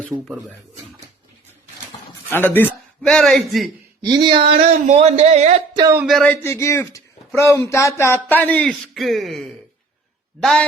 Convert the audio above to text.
Super bag and this variety. ഇനിയാണ് മോന്റെ ഏറ്റവും variety gift from Tata Tanishq.